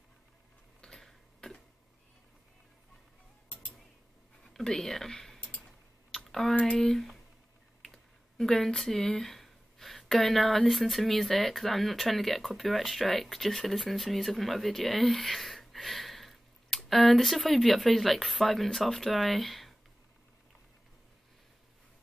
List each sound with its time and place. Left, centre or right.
0.7 s a sound: centre
4.6 s speech: centre
6.1 s typing: centre
6.8 s speech: centre